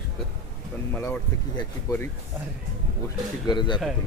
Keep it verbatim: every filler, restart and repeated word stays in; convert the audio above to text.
शकत, पण मला वाटतं की ह्याची बरीच गोष्टीची गरज आहे आता तुला.